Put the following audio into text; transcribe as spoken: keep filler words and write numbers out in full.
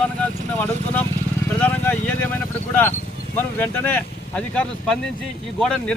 కావచ్చు, మేము అడుగుతున్నాం. ప్రధానంగా ఏది ఏమైనప్పటికీ కూడా మనం వెంటనే అధికారులు స్పందించి ఈ గోడను.